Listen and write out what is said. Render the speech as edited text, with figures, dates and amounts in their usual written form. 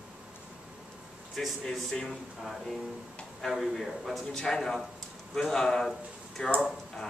This is same in everywhere. But in China, when a girl